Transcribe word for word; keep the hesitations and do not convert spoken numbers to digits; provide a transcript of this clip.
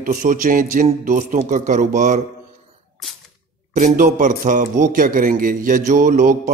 तो सोचें जिन दोस्तों का कारोबार परिंदों पर था वो क्या करेंगे, या जो लोग।